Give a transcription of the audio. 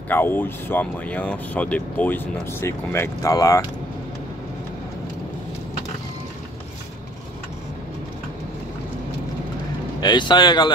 Hoje, só amanhã, só depois, não sei como é que tá lá. É isso aí, galera.